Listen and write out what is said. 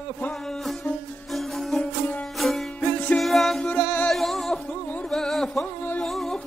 Vəfa. Bil ki ömrə yoxdur vəfa, yoxdur.